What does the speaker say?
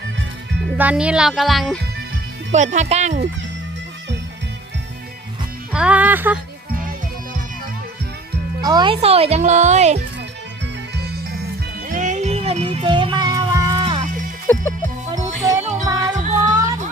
ตอนนี้เรากำลัง เปิดผ้ากั้ง โอ้ยสวยจังเลย เอ้ยวันนี้เจ๊มาว่ะ วันนี้เจ๊หนูมาทุกคน